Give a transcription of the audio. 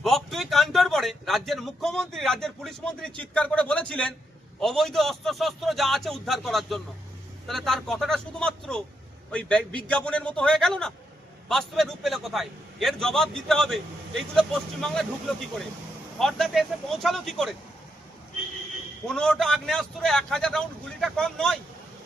বগটুই কাণ্ডের পরে রাজ্যের মুখ্যমন্ত্রী, রাজ্যের পুলিশ মন্ত্রী চিৎকার করে বলেছিলেন অবৈধ অস্ত্রশস্ত্র যা আছে উদ্ধার করার জন্য। তাহলে তার কথাটা শুধুমাত্র ওই বিজ্ঞাপনের মতো হয়ে গেল না, বাস্তবে রূপ পেলে কোথায়? এর জবাব দিতে হবে। এইগুলো পশ্চিমবাংলায় ঢুকলো কি করে, খড়দাতে এসে পৌঁছালো কি করে? 15টা আগ্নেয়াস্ত্র 1000 রাউন্ড গুলিটা কম নয়।